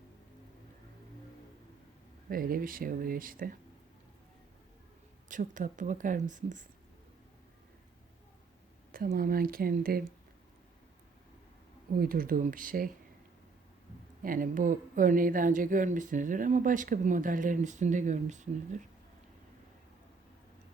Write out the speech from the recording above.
Böyle bir şey oluyor işte. Çok tatlı, bakar mısınız? Tamamen kendi uydurduğum bir şey. Yani bu örneği daha önce görmüşsünüzdür ama başka bir modellerin üstünde görmüşsünüzdür.